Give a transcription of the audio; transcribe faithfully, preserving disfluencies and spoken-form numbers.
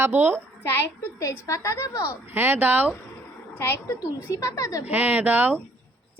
খাবো। চা একটু তেজপাতা দেবো? হ্যাঁ, দাও। চা একটু তুলসী পাতা দেবো? হ্যাঁ, দাও।